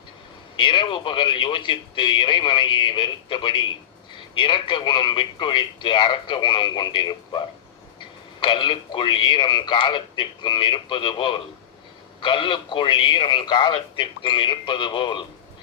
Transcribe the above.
இரவு பகல் யோசித்து இறைவனையே வெறுத்தபடி இரக்க குணம் விட்டொழித்து அரக்க குணம் கொண்டிருப்பார். கல்லுக்குள் ஈரம் காலத்திற்கும் இருப்பது போல், கல்லுக்குள் ஈரம் காலத்திற்கும் இருப்பது போல்.